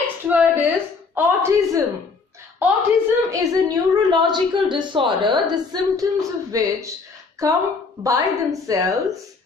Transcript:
Next word is autism. Autism is a neurological disorder, the symptoms of which come by themselves.